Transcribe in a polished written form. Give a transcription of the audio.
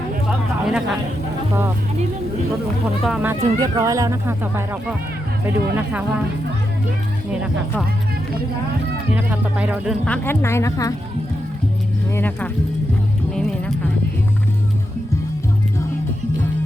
นี่นะคะ ก็ รถลุงพลก็มาถึงเรียบร้อยแล้วนะคะ ต่อไปเราก็ไปดูนะคะว่า นี่นะคะก็ นี่นะคะ ต่อไปเราเดินตามแอดไนนะคะ นี่นะคะ นี่นะคะ